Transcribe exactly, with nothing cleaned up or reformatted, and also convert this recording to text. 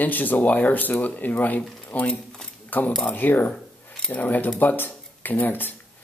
Inches of wire, so it might only come about here. Then I would have to butt connect.